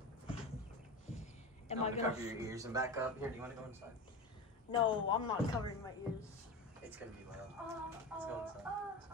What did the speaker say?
Am I gonna cover your ears and back up? Here, do you want to go inside? No, I'm not covering my ears. It's gonna be loud. Let's go inside.